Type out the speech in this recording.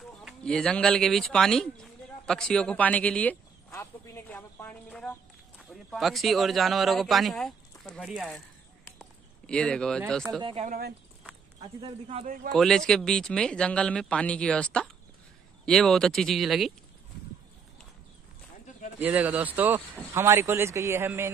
ये जंगल के बीच पानी पक्षियों को पाने के लिए, आपको पीने के लिए यहाँ पे पानी मिलेगा और ये पानी पक्षी और जानवरों को पानी है पर बढ़िया है। ये देखो दोस्तों, कैमरामैन अच्छी तरह दिखा दो एक बार। कॉलेज के बीच में जंगल में पानी की व्यवस्था, ये बहुत अच्छी चीज लगी। ये देखो दोस्तों, हमारी कॉलेज का ये है मेन।